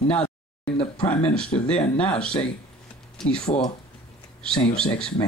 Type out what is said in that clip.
Now the prime minister there now say he's for same-sex marriage.